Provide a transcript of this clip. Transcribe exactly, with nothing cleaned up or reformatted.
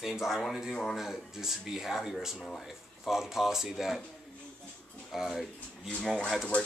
Things I want to do, I want to just be happy the rest of my life. Follow the policy that uh, you won't have to work.